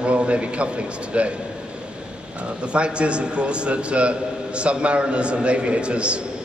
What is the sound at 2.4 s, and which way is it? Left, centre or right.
A man's voice, right.